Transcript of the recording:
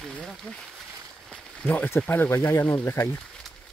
No, este palo allá ya no nos deja ir.